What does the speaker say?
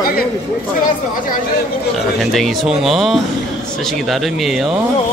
자, 밴댕이 송어 쓰시기 나름이에요.